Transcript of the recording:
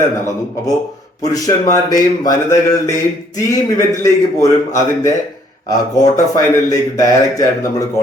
നടന്നു. അപ്പോ പുരുഷന്മാരുടെയും വനിതകളുടെയും ടീം ഇവന്റിലേക്ക് പോലും അതിന്റെ ക്വാർട്ടർ ഫൈനലിലേക്ക് ഡയറക്റ്റ് ആയിട്ട് നമ്മൾ.